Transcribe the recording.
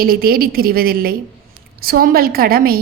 தேடித் திரிவதில்லை. சோம்பல் கடமை.